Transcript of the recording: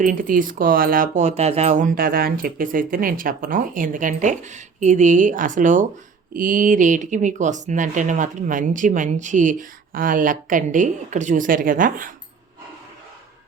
Print తీసుకోవాలా, పోతుందా, ఉంటుందా అని చెప్పేసి అయితే నేను చెప్పను. ఎందుకంటే ఇది అసలు ఈ రేటుకి మీకు వస్తుందంటేనే మాత్రం మంచి మంచి లక్ అండి. ఇక్కడ చూసారు కదా.